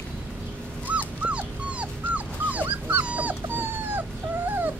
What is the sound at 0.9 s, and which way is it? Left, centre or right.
Dog, right.